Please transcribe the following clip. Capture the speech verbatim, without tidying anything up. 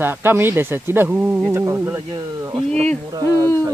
Kami Desa Cidahu. Ya, cekal heula ye, os murah.